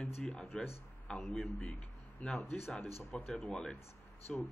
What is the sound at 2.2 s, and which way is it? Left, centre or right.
Speech, left.